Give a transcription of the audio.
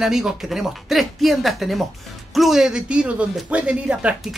Amigos, que tenemos tres tiendas, tenemos clubes de tiro donde pueden ir a practicar.